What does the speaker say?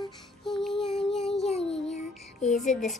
Is it this?